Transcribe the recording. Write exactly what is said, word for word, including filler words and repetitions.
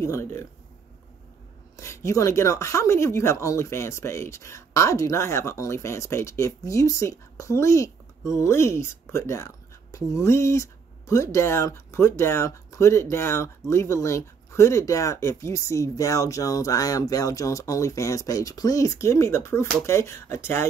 You gonna do? You're gonna get on. How many of you have OnlyFans page? I do not have an OnlyFans page. If you see, please, please put down. Please put down, put down, put it down, leave a link, put it down. If you see Val Jones, I am Val Jones OnlyFans page. Please give me the proof, okay? Italian.